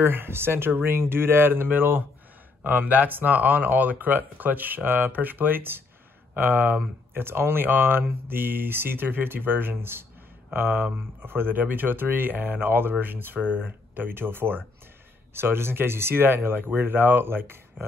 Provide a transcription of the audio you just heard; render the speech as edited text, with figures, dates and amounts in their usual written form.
Center ring doodad in the middle. That's not on all the clutch pressure plates. It's only on the C350 versions for the W203 and all the versions for W204. So just in case you see that and you're like weirded out, like